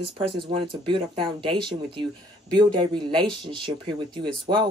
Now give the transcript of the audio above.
This person is wanting to build a foundation with you, build a relationship here with you as well,